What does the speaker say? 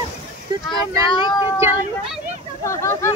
तुझको मैं लेके चलूं।